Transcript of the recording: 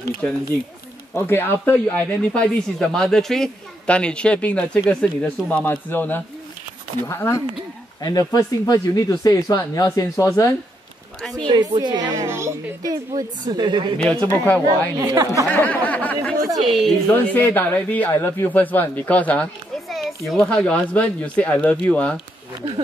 Be challenging. Okay, after you identify this is the mother tree，当你确定了这个是你的树妈妈之后呢，you hug 啦。And the first thing first you need to say is what？你要先说声对不起，对不起。没有这么快，我爱你的。对不起。 You don't say directly "I love you" first one because you hug your husband, you say "I love you" 啊。